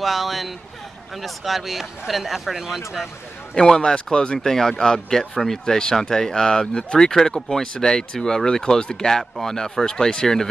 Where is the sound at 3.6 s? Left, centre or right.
Centre.